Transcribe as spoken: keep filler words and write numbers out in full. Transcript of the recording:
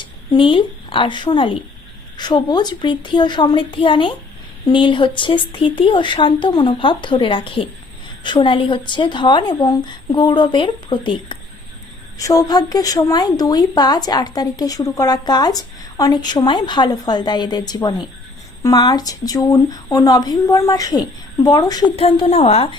নীল আর সোনালি। সবুজ বৃদ্ধি ও সমৃদ্ধি আনে, নীল হচ্ছে স্থিতি ও শান্ত মনোভাব ধরে রাখে, সোনালি হচ্ছে ধন এবং গৌরবের প্রতীক। সৌভাগ্যের সময় দুই, পাঁচ, আট তারিখে শুরু করা কাজ অনেক সময় ভালো ফল দেয় এদের জীবনে। মার্চ, জুন ও নভেম্বর মাসে বড় সিদ্ধান্ত নেওয়া।